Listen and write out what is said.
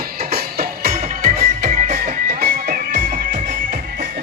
(no speech)